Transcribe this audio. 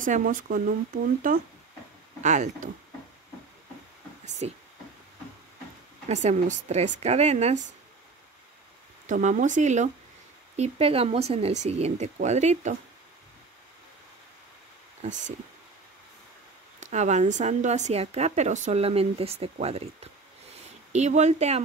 Hacemos con un punto alto, así. Hacemos 3 cadenas, tomamos hilo y pegamos en el siguiente cuadrito, así, avanzando hacia acá, pero solamente este cuadrito, y volteamos.